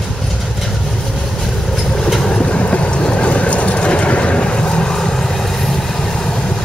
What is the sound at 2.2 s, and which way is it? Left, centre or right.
Vehicle, centre.